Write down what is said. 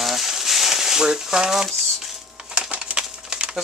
Breadcrumbs.